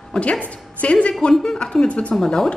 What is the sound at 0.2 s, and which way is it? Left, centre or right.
A woman's voice, left.